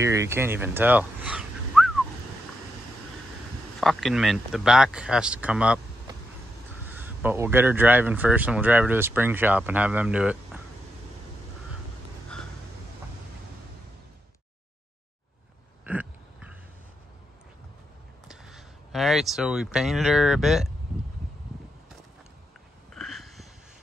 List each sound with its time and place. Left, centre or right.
0.0 s speech: centre
3.8 s speech: centre
6.9 s speech: centre
15.8 s a sound: centre
18.3 s speech: centre
22.9 s a sound: centre